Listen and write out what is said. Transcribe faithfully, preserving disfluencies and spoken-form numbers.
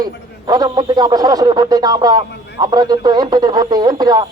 প্রধানমন্ত্রীকে আমরা সরাসরি ভোট দিই না, আমরা আমরা কিন্তু এমপিদের ভোট দিই। এমপিরা।